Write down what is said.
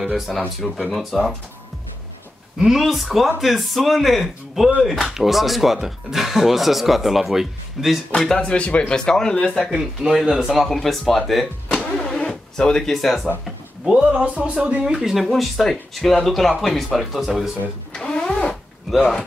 Astea n-am ținut pernuța. Nu scoate sunet, băi! O să scoată. O să scoată la voi. Deci uitați-vă și voi, pe scaunele astea când noi le lăsăm acum pe spate, se aude chestia asta. Bă, la asta nu se aude nimic, ești nebun și stai. Și când le aduc înapoi, mi se pare că tot se aude sunetul. Da.